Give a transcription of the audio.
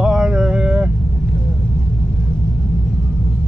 Harder here.